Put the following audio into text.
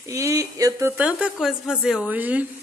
E eu tô tanta coisa pra fazer hoje.